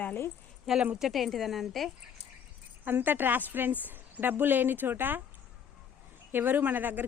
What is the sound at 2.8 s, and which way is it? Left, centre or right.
A woman's voice, right.